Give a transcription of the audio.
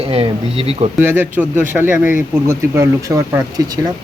BJP করতে। 2014 সালে আমি পূর্ব ত্রিপুরা লোকসভার প্রার্থী ছিলাম।